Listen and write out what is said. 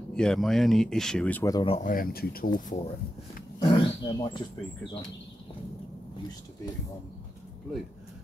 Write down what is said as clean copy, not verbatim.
Yeah, my only issue is whether or not I am too tall for it. That might just be because I'm used to being on blue.